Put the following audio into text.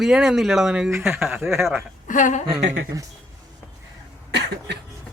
ബിരിയാണി ഒന്നും ഇല്ലടാ നിനക്ക്. അത് വേറെ.